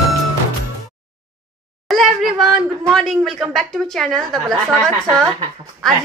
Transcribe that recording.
Hello everyone, good morning, welcome back to my channel. तपाईँलाई स्वागत छ। आज।